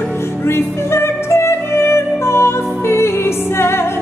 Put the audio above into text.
Reflected in the faces.